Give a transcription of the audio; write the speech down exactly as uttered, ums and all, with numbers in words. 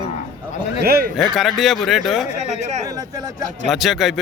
ఏ correct చెప్పు rate. లక్షకు అయిపోయింది.